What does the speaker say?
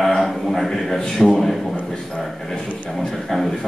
Un'aggregazione come questa che adesso stiamo cercando di fare.